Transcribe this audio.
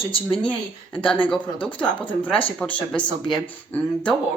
Mniej danego produktu, a potem w razie potrzeby sobie dołożyć.